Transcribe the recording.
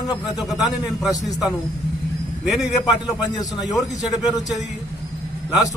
ప్రతి ఒక్క దాన్ని నేను ప్రశ్నిస్తాను. నేను ఇదే పార్టీలో పనిచేస్తున్నా, ఎవరికి చెడ్డ పేరు వచ్చేది? లాస్ట్.